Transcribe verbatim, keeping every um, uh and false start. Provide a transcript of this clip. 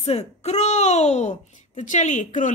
Crow. तो चलिए crow.